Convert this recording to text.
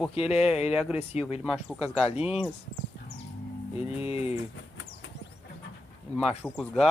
Porque ele é agressivo, ele machuca as galinhas, ele machuca os gatos.